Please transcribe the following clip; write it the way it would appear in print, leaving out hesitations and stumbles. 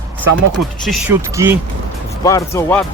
Samochód czyściutki, w bardzo ładnym.